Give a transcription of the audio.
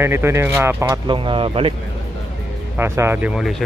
Ito na yung pangatlong balik para sa demolition.